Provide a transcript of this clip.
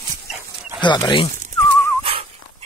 Fé la brin.